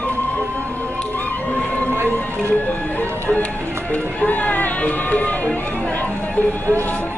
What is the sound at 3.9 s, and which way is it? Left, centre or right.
Speech, left.